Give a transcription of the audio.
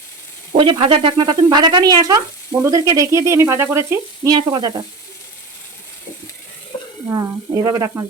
ওই যে ভাজার ঢাকনাটা, তুমি ভাজাটা নিয়ে আসো, বন্ধুদেরকে দেখিয়ে দিই আমি ভাজা করেছি। নিয়ে আসো ভাজাটা। হ্যাঁ, এইভাবে ঢাকনা।